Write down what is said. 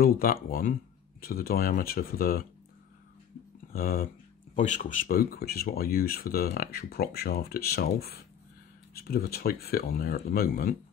Drilled that one to the diameter for the bicycle spoke, which is what I use for the actual Propshaft itself. It's a bit of a tight fit on there at the moment.